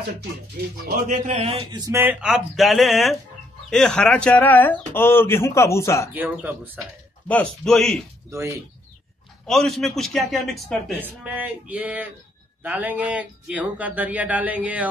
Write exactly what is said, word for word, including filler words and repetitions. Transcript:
सकती है। जी जी। और देख रहे हैं इसमें आप डाले हैं ये हरा चारा है और गेहूं का भूसा, गेहूं का भूसा है, बस दो ही दो ही। और इसमें कुछ क्या क्या मिक्स करते हैं? इसमें ये डालेंगे गेहूं का दरिया डालेंगे।